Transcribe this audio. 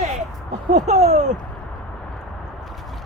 Oh!